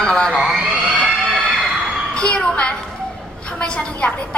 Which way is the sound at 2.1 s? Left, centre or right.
Centre.